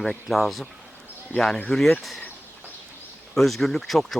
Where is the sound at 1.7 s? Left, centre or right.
Centre.